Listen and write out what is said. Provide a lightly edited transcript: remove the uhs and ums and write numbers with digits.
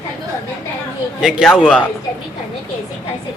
ये क्या हुआ?